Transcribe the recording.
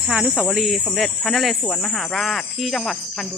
ชานุสาวรีย์สมเด็จพระนเรศวรมหาราชที่จังหวัดสุพรรณบุรี